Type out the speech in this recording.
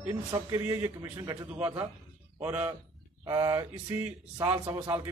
इन सब के लिए ये कमीशन गठित हुआ था और इसी साल सवा साल के।